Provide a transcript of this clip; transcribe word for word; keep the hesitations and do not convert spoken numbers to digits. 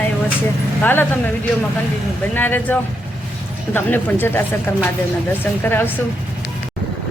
આવ્યો છે. હાલો, તમે વિડીયોમાં કન્ટિન્યુ બના રહેજો, તમને પણ જટાશંકર મહાદેવના દર્શન કરાવશું.